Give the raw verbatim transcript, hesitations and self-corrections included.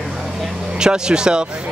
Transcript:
Trust yourself.